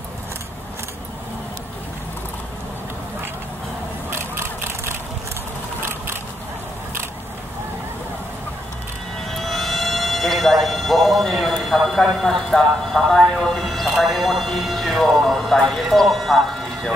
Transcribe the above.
現在、ご本殿より授かりました早苗を手に捧げ持ち、中央の舞台へと安心しております。